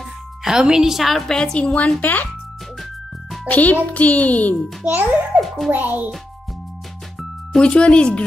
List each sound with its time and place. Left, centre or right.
0.4 s a woman's voice: centre
0.9 s a woman's voice: centre
1.3 s a woman's voice: left
1.6 s speech: left
2.0 s speech: left
3.4 s a child's voice: left
4.8 s a child's voice: right
7.6 s speech: left